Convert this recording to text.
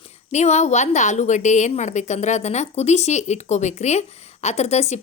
ನೀವು ಒಂದು ಆಲೂಗಡ್ಡೆ ಏನು ಮಾಡ್ಬೇಕಂದ್ರೆ ಅದನ್ನು ಕುದಿಸಿ ಇಟ್ಕೋಬೇಕ್ರಿ. ಆ ಥರದ.